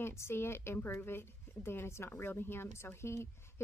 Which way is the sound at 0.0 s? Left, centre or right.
Left.